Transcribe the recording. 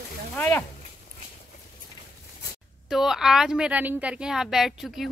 तो आज मैं रनिंग करके यहाँ बैठ चुकी।